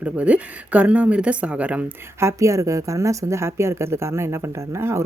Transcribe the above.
கருணாமிர்த சாகரம். ஹாப்பியாக இருக்க கருணாஸ் வந்து ஹாப்பியாக இருக்கிறதுக்கு காரணம் என்ன பண்ணுறாருன்னா, அவர்.